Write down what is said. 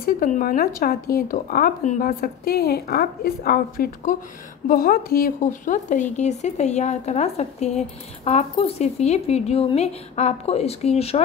बनवाना चाहती हैं तो आप बनवा सकते हैं। आप इस आउटफिट को बहुत ही खूबसूरत तरीके से तैयार करा सकते हैं। आपको सिर्फ ये वीडियो में आपको स्क्रीनशॉट।